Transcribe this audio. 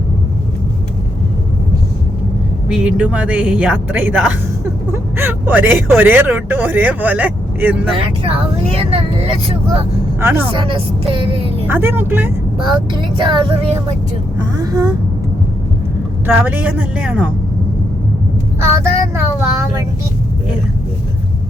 വീണ്ടും അതേ യാത്ര ചെയ്താ ഒരേ ഒരേ റൂട്ട് ഒരേപോലെ എന്നും. ട്രാവൽ ചെയ്യാൻ നല്ല സുഖം. ആണോ? അതെ മക്കളെ. ബാക്കിൽ ചാർജ് ചെയ്യാൻ പറ്റും. ആഹാ, ട്രാവൽ ചെയ്യാൻ നല്ലയാണോ? അതാണ് ആ വണ്ടി. ഏതാ?